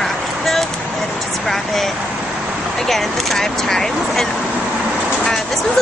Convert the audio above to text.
Wrap it though, and just wrap it again the 5 times. And this one's a